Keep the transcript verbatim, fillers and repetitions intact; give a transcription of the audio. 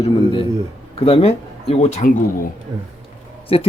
주면 돼. 예. 그 다음에 이거 잠그고 예. 세팅.